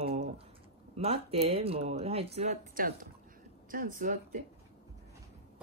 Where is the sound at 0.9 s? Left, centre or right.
Right.